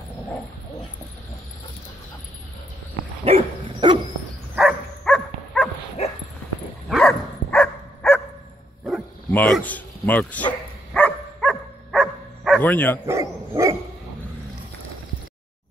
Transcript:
Max, Max. Ronja.